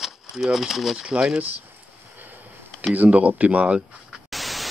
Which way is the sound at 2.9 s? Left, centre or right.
Right.